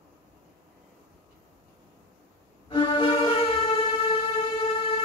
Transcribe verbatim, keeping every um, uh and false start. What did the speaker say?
(no speech)